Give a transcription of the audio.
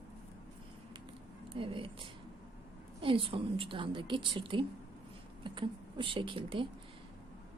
Evet. En sonuncudan da geçirdim. Bakın bu şekilde.